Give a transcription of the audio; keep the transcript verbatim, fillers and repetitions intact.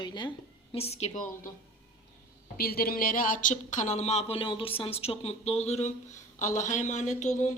Böyle mis gibi oldu. Bildirimleri açıp kanalıma abone olursanız çok mutlu olurum. Allah'a emanet olun.